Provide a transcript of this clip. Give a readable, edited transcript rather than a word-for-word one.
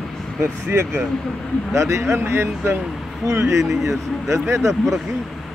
Verseker dat die inenting voel jy nie eers nie. Dis net 'n prikkie.